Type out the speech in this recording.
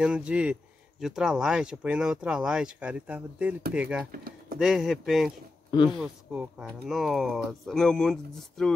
De ultralight, apoiei na ultralight, cara, e tava dele pegar. De repente, enroscou, cara. Nossa, meu mundo destruiu.